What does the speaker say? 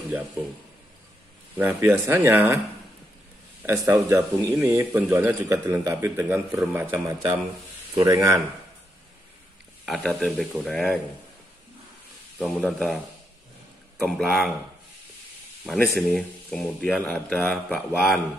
Jabung. Nah, biasanya es dawet Jabung ini penjualnya juga dilengkapi dengan bermacam-macam gorengan. Ada tempe goreng, kemudian ada kemplang manis ini, kemudian ada bakwan.